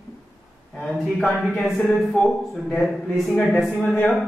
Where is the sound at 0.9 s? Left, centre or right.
Centre.